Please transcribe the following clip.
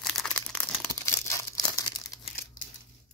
(no speech)